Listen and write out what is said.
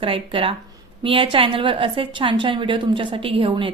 Subscribe करा. मी या चॅनलवर असेच छान छान व्हिडिओ तुमच्यासाठी घेऊन येते.